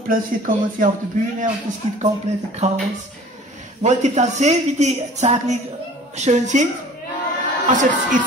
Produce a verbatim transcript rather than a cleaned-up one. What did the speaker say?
Plötzlich kommen sie auf die Bühne und es gibt komplett Chaos. Wollt ihr das sehen, wie die Zägli schön sind? Also ich, ich